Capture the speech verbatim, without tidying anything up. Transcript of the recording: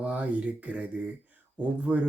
இருக்கிறது. ஒவ்வொரு.